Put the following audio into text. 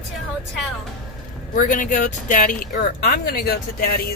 To hotel. We're gonna go to Daddy, or I'm gonna go to Daddy's.